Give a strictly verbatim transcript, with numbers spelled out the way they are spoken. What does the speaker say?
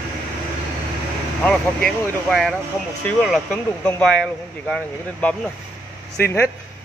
Đó là form dáng của Innova đó, không một xíu là cứng đùng tông va luôn anh chị coi này, những cái đinh bấm này xin hết.